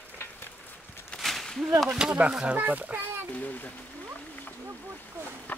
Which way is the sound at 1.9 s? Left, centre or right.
Centre.